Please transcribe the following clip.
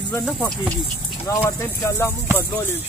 زړه نه خوښېږي. دا ورته انشاءالله موږ بدلولی.